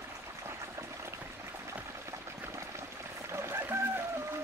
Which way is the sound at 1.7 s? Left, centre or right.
Right.